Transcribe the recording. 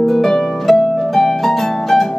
(no speech)